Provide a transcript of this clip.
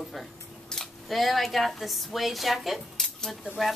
Then I got the suede jacket with the wrap.